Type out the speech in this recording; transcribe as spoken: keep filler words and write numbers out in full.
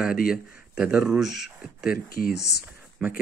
هذه تدرج التركيز. ما.